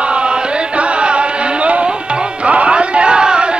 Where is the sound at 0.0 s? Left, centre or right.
Right.